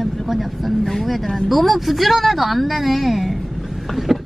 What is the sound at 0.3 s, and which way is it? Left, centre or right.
Speech, centre.